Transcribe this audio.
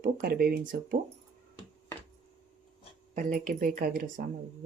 ಕರಿಬೇವಿನ ಸೊಪ್ಪು, ಪಲ್ಯಕ್ಕೆ ಬೇಕಾಗಿರೋ ಸಾಮಗ್ರಿಗಳು.